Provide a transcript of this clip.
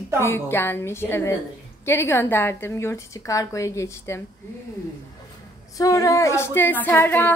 Büyük gelmiş. Evet. Geri gönderdim. Yurt içi kargoya geçtim. Sonra işte Serra.